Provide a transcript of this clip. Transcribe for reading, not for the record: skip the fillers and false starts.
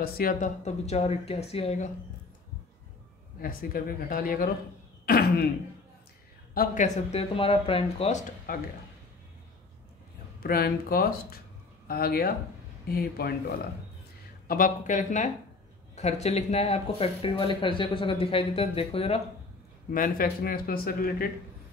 80 आता तो भी 481 आएगा। ऐसे करके घटा लिया करो। अब कह सकते हो तुम्हारा प्राइम कॉस्ट आ गया, प्राइम कॉस्ट आ गया यही पॉइंट वाला। अब आपको क्या लिखना है, खर्चे लिखना है आपको। फैक्ट्री वाले खर्चे कुछ अगर दिखाई देते हैं देखो जरा, मैन्युफैक्चरिंग एक्सपेंस से रिलेटेड।